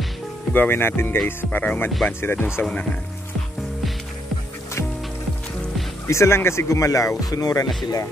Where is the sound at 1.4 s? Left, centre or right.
Left.